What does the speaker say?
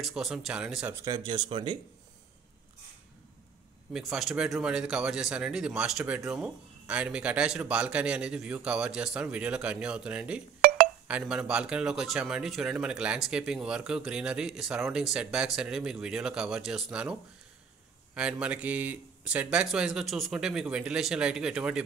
కోసం ఛానల్ని సబ్స్క్రైబ్ చేసుకోండి. మీకు ఫస్ట్ బెడ్రూమ్ అనేది కవర్ చేశానండి. ఇది master bedroom. And మీకు అటాచ్డ్ బాల్కనీ అనేది వ్యూ కవర్ చేస్తాను, వీడియోలో కంటిన్యూ అవుతుందండి. అండ్ మనం బాల్కనీలోకి వచ్చామండి. చూడండి, మనకి landscaping work, greenery, surrounding set backs అనేది మీకు వీడియోలో కవర్ చేస్తున్నాను. అండ్ మనకి సెట్ బ్యాక్స్ వైజ్గా చూసుకుంటే మీకు వెంటిలేషన్ లైట్కి ఎటువంటి